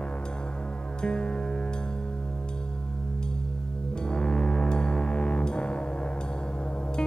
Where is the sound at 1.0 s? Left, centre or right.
Left.